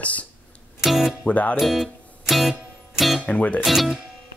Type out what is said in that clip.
Without it and with it.